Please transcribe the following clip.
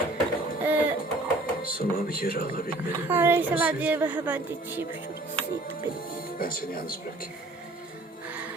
Zamanı geri alabilmenin bir yolu Neyse ben olsaydı. diğerime hemen geçeyim. Şurasıydı benim yerim. Ben seni yalnız bırakayım.